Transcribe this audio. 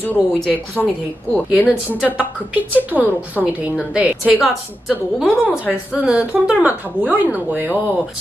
위주로 이제 구성이 돼 있고 얘는 진짜 딱 그 피치톤으로 구성이 돼 있는데 제가 진짜 너무너무 잘 쓰는 톤들만 다 모여있는 거예요.